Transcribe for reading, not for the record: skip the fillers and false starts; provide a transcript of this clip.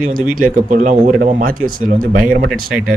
வந்து வீட்டில் இருக்க பொருள்லாம் ஒவ்வொரு இடமா மாற்றி வச்சதுல வந்து பயங்கரமாக டென்ஷன் ஆயிட்டாரு.